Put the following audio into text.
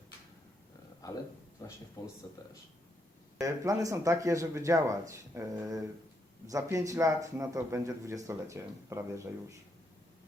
Ale właśnie w Polsce też. Plany są takie, żeby działać. Za 5 lat, no to będzie dwudziestolecie, prawie że już.